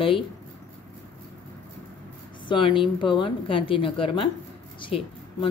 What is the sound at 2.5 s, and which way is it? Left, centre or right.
A woman's voice, centre.